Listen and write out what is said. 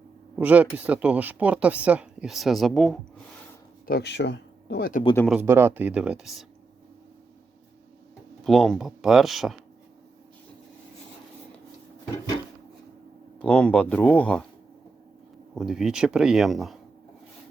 Вже після того шпортався і все забув. Так що давайте будемо розбирати і дивитись. Пломба перша. Пломба друга. Вдвічі приємна.